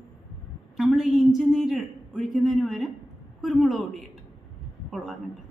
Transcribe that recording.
നമ്മൾ ഈ ഇഞ്ചി നീര് ഒഴിക്കുന്നതിന് പകരം കുരുമുളക് പൊടിയിട്ട് കൊള്ളാം കേട്ടോ.